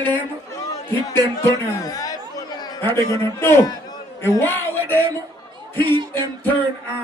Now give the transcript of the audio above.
Them, keep them turn off. How they gonna do? The war with them, keep them turn off.